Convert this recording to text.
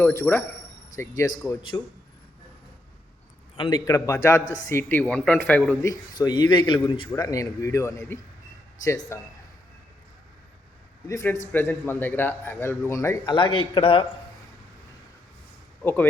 వచ్చి కూడా చెక్ చేసుకోవచ్చు. అండ్ ఇక్కడ బజాజ్ CT 125 కూడా ఉంది. సో ఈ వెహికల్ గురించి కూడా నేను వీడియో అనేది చేస్తాను. ఇది ఫ్రెండ్స్, ప్రజెంట్ మన దగ్గర అవైలబుల్గా ఉన్నాయి. అలాగే ఇక్కడ ఒక